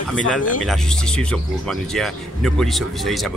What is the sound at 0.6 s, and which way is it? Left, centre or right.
Speech, centre.